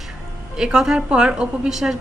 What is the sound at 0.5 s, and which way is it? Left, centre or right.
A woman's voice, centre.